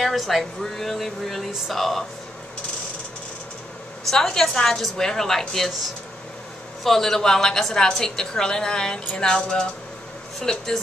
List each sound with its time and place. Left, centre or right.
0.0 s speech: centre
4.1 s a woman's voice: centre
6.8 s a woman's voice: centre